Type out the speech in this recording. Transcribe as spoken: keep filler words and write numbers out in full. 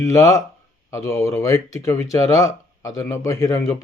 ಇಲ್ಲ, ಅದು ಅವರ ವೈಯಕ್ತಿಕ ವಿಚಾರ, ಅದನ್ನು ಬಹಿರಂಗ.